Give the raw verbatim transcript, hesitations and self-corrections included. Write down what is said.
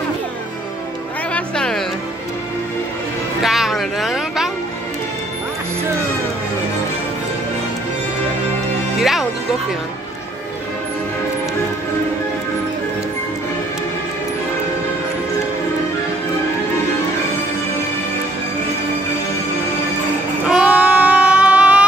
Vai passando. Caramba! Tira onda dos golfinhos. Oh!